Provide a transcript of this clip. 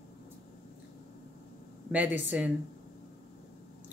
Medicine.